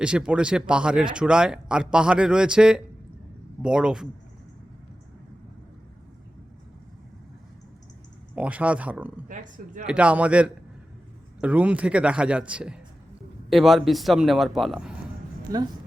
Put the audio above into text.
এসে পড়েছে পাহাড়ের চূড়ায়, আর পাহাড়ে রয়েছে বরফ। অসাধারণ। এটা আমাদের রুম থেকে দেখা যাচ্ছে। এবার বিশ্রাম নেওয়ার পালা। না।